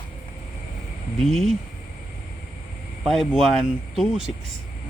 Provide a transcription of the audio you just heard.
B 5126.